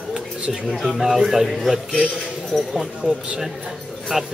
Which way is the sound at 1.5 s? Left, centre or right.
Centre.